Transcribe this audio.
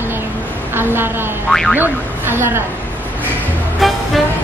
Alaran. Alaran.